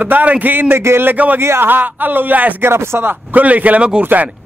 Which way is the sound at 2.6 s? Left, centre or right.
Right.